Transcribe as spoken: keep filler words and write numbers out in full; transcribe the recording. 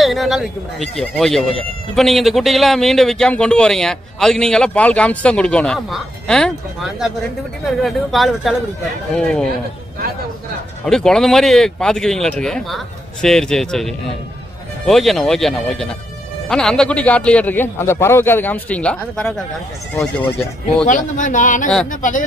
என்ன வேணாலும் விற்கும். விற்கும். Okay okay. இப்போ நீங்கள் இந்த குட்டிகளாம் மீண்டும் விற்காம கொண்டு போறீங்க, அதுக்கு நீங்கள் எல்லாம் பால் காமிச்சு தான் கொடுக்கணும். ஆமா. ஆ? அந்த அப்ப ரெண்டு குட்டியுமே இருக்கு, ரெண்டுக்கும் பால் விட்டாலும் குடிப்பாரு. ஓ, அப்படியே குழந்தை மாதிரி பாத்துக்குவீங்களாட்டுருக்கு. சரி சரி சரி. ஓகேண்ணா ஓகேண்ணா ஓகேண்ணா. அண்ணா அந்த குட்டி காட்டுலயே இருக்கு, அந்த பறவைக்கு அது காமிச்சிட்டிங்களா? அது பறவை காமிச்சாச்சு. Okay okay okay. குழந்தை மாதிரி நான் ஆனா என்ன பழைய.